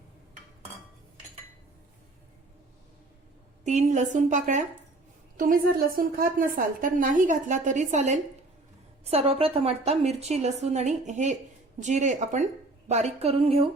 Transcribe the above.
3 लसूण पाकळ्या. तुम्ही जर लसूण खात नसाल तर नाही घातला तरी चालेल. सर्वप्रथम आता मिरची, लसूण आणि हे जिरे आपण बारीक करून घेऊ.